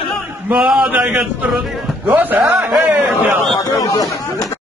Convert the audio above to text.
Ma dai che... Cosa?